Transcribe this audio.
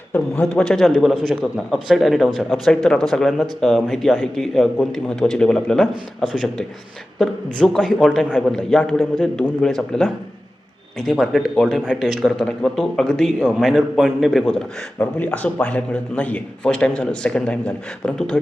तर महत्त्वाच्या ज्या लेवल असू शकतात ना, अपसाईड आणि डाऊनसाईड. अपसाईड तर आता सगळ्यांनाच माहिती आहे की कोणती महत्त्वाची लेवल आपल्याला असू शकते. तर जो काही ऑल टाईम हाय बनला, या आठवड्यामध्ये दोन वेळेस आपल्याला इथे market all time high test करताना किंवा तो अगदी मायनर पॉईंटने ब्रेक होताना नॉर्मली असं पाहायला मिळत नाही आहे. फर्स्ट टाईम झालं, सेकंड टाईम झालं, परंतु थर्ड.